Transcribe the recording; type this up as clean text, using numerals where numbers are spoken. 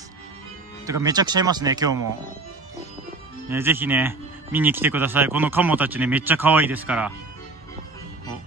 てかめちゃくちゃいますね、今日も。ね、ぜひね、見に来てください。このカモたちね、めっちゃ可愛いですから。お。